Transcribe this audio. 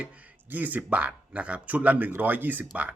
120 บาทนะครับ ชุดละ 120 บาท